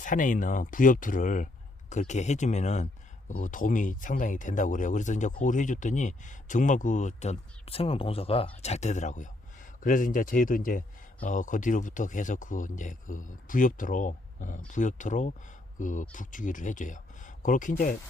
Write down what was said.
산에 있는 부엽토를 그렇게 해주면은 도움이 상당히 된다고 그래요. 그래서 이제 그걸 해줬더니 정말 그 생강 농사가 잘 되더라고요. 그래서 이제 저희도 이제 그 뒤로부터 계속 그 이제 그 부엽토로 그 북주기를 해줘요. 그렇게 이제.